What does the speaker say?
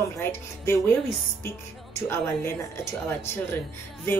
Right? The way we speak to our children, the